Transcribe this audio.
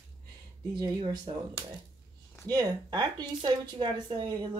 DJ, you are so in the way. Yeah, after you say what you got to say, it looks.